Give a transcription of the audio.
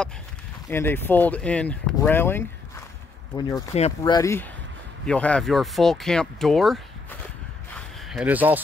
And a fold-in railing. When you're camp ready, you'll have your full camp door. It is also